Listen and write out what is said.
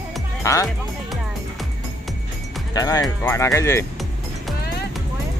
Hả? Cái này gọi là cái gì?